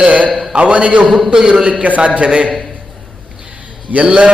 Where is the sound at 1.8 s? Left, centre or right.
Right.